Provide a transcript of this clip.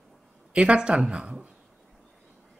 ඒකත් තණ්හාව.